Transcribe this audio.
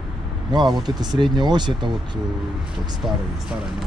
Ну а вот эта средняя ось, это вот тот старый.